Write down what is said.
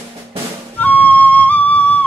(no speech)